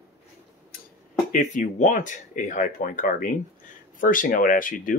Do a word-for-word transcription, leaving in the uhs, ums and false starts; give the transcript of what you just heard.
If you want a Hi-Point carbine, first thing I would ask you to do